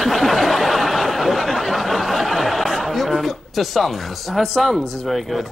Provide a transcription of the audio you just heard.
To sons. Her sons is very good.